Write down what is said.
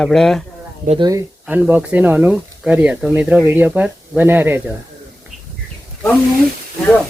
આપણે બધું અનબોક્સિંગ આનું કરીએ. તો મિત્રો, વિડીયો પર બન્યા રહેજો. જો.